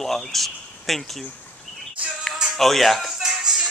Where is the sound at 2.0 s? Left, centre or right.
Right.